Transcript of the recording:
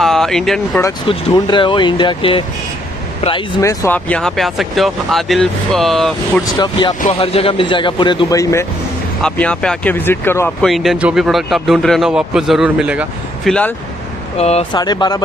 Indian products कुछ ढूंढ रहे हो इंडिया के प्राइस में, सो आप यहाँ पे आ सकते हो। आदिल फूड स्टफ ये आपको हर जगह मिल जाएगा पूरे दुबई में। आप यहाँ पे आके विजिट करो, आपको इंडियन जो भी प्रोडक्ट आप ढूंढ रहे हो ना वो आपको ज़रूर मिलेगा। फिलहाल 12:30।